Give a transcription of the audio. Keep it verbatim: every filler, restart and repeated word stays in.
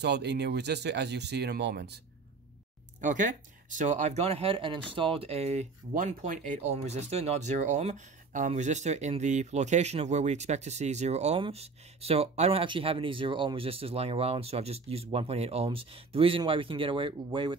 Installed a new resistor, as you see in a moment. Okay, so I've gone ahead and installed a one point eight ohm resistor, not zero ohm, um, resistor in the location of where we expect to see zero ohms. So I don't actually have any zero ohm resistors lying around, so I've just used one point eight ohms. The reason why we can get away, away with